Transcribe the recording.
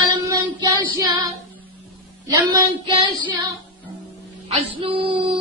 لما انكشف، لما انكشف حزنه.